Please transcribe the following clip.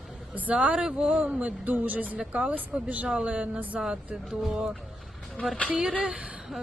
Зарево, ми дуже злякались, побіжали назад до квартири.